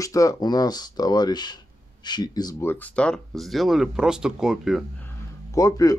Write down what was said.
Что у нас товарищи из Blackstar сделали просто копию. Копию.